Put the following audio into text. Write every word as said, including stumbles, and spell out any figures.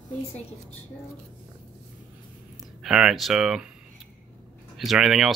Please like and show. All right, so is there anything else?